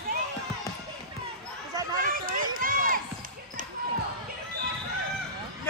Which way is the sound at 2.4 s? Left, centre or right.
Right.